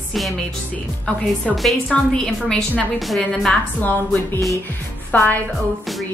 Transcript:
CMHC. Okay, so based on the information that we put in, the max loan would be 503.